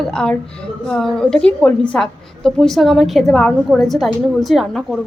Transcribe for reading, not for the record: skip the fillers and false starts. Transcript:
আর ওইটা কি কলমি শাক। তো পুঁই শাক আমার খেতে বারণ করেছে, তাই জন্য বলছি রান্না করবো।